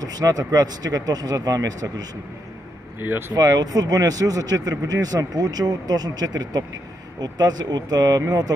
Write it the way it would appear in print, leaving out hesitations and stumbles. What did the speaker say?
Общината, която стига точно за 2 месеца годишно. Ясно. Това е. От Футболния съюз за 4 години съм получил точно 4 топки. От миналата